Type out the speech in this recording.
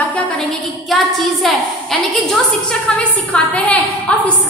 व्याख्या करेंगे कि क्या चीज है, यानी कि जो शिक्षक हमें सिखाते हैं और।